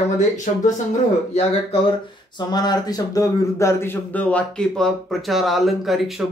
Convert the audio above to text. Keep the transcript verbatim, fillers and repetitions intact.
त्यामध्ये शब्दसंग्रह या घटकावर समानार्थी शब्द, विरुद्धार्थी शब्द, वाक्य प्रचार, अलंकारिक शब्द.